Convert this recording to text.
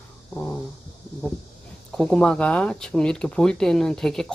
뭐 고구마가 지금 이렇게 보일 때는 되게